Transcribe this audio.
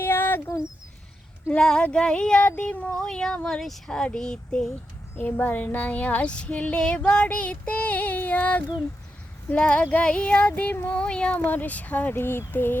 আগুন লাগাইয়া দিমু আমার শাড়িতে। এবার নাই আসিলে বাড়িতে আগুন লাগাইয়া দিমু আমার শাড়িতে।